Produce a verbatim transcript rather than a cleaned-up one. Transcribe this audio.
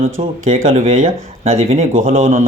కేకలు వేయ నది విని గుహలోనున్న.